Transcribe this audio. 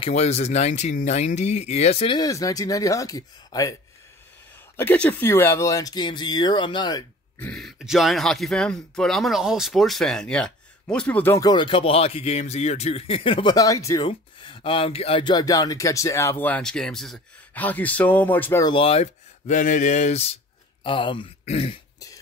What is this, 1990? Yes, it is 1990 hockey. I catch a few Avalanche games a year. I'm not a giant hockey fan, but I'm an all sports fan. Yeah. Most people don't go to a couple hockey games a year, too, but I do. I drive down to catch the Avalanche games. Hockey's so much better live than it is.